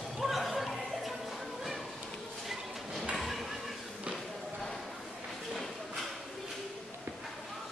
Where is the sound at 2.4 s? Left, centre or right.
Centre.